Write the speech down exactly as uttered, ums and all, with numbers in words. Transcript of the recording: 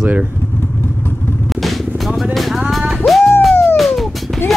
Later. Coming in hot. Woo! You